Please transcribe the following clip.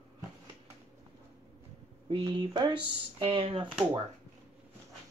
Reverse and a 4.